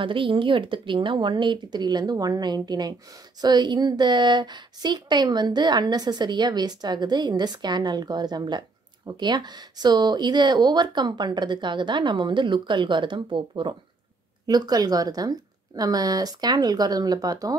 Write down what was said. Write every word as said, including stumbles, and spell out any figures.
மாதிரி இங்கேயும் எடுத்துக்கிட்டிங்கன்னா one eighty த்ரீலேருந்து one ninety nine. So இந்த சீக் டைம் வந்து அன்னெசரியாக வேஸ்ட் ஆகுது இந்த ஸ்கேன் அல்காரிதமில். ஓகேயா? ஸோ இதை ஓவர் கம் பண்ணுறதுக்காக தான் நம்ம வந்து லுக் அல்காரிதம் போக போகிறோம். லுக் அல்காரிதம் நம்ம ஸ்கேன் அல்காரிதமில் பார்த்தோம்.